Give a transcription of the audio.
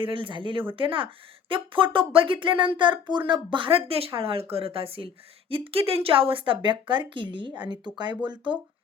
झालेले होते ना, ते फोटो बघितल्यानंतर पूर्ण भारत देश हळहळ करत असेल. इतकी त्यांची अवस्था बेकार केली आणि तू काय बोलतो?